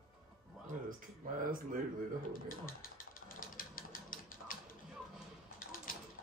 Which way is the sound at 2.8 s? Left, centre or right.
Left.